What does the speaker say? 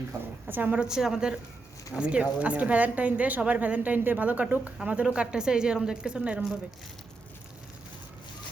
খাবো। আচ্ছা, আমার হচ্ছে আমাদের আজকে আমি খাবোই না। আজকে ভ্যালেন্টাইন ডে, সবার ভ্যালেন্টাইন ডে ভালো কাটুক, আমাদেরও কাটতেছে। এই যে এরকম দেখতেছেন না, এরকম ভাবে।